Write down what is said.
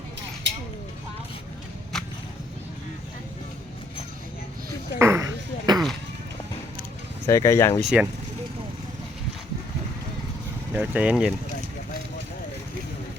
ใส่ไก่ย่างวิเชียร เดี๋ยวใจเย็นๆ